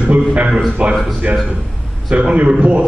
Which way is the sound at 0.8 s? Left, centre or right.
Right.